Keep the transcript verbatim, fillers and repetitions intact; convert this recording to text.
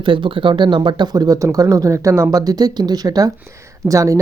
Facebook অ্যাকাউন্টের নাম্বারটা পরিবর্তন করে নতুন একটা নাম্বার দিতে, কিন্তু সেটা জানি না।